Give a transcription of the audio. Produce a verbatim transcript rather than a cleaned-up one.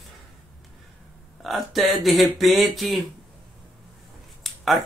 Até de repente,